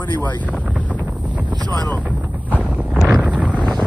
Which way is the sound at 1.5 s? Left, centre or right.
Right.